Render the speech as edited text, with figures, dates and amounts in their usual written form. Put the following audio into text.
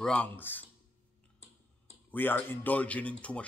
Wrongs. We are indulging in too much.